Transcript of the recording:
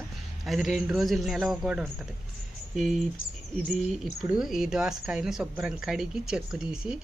అది 2 రోజులు నిలవ కూడా ఉంటుంది. ఇది ఇప్పుడు ఈ దోసకాయని శుభ్రం కడిగి చెక్కు తీసి.